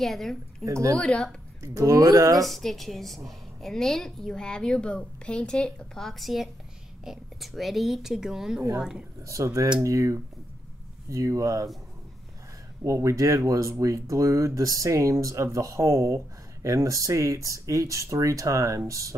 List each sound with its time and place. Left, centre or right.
0.0 s speech: centre
0.7 s speech: right
0.9 s a woman's voice: centre
1.6 s speech: right
2.4 s a woman's voice: centre
9.2 s speech: right
12.8 s speech: right